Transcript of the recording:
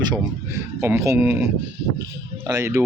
ผู้ชม ผมคง อะไรดู